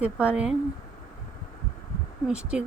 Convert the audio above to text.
পারে। মিষ্টি।